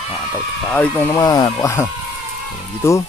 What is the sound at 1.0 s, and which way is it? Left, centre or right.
Speech, left.